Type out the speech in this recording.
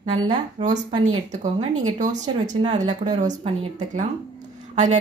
நல்லா ரோஸ்ட் பண்ணி எடுத்துக்கோங்க. நீங்கள் டோஸ்டர் வச்சுருந்தா அதில் கூட ரோஸ்ட் பண்ணி எடுத்துக்கலாம். அதில்.